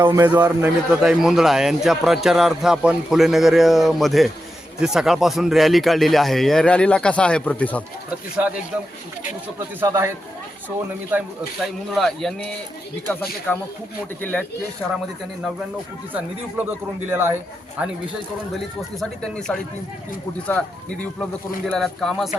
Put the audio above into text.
उमेदवार नमिताताई मुंदडा यांच्या प्रचारार्थ आपण फुलेनगरमध्ये जी सकाळपासून रॅली काढलेली आहे, या रॅलीला कसा आहे प्रतिसाद? प्रतिसाद एकदम उत्कृष्ट प्रतिसाद आहेत. सो नमिता ताई मुंदडा यांनी विकासाचे कामं खूप मोठे केले आहेत. केज शहरामध्ये त्यांनी 99 कोटीचा निधी उपलब्ध करून दिलेला आहे आणि विशेष करून दलित वस्तीसाठी त्यांनी 3.5 कोटीचा निधी उपलब्ध करून दिलेला आहे. कामासाठी.